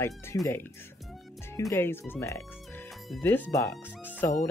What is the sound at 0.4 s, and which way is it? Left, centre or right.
Speech, centre.